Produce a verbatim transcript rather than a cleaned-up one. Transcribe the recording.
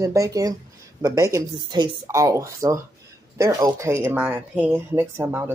Than bacon, but bacon just tastes off, so they're okay in my opinion. Next time I'll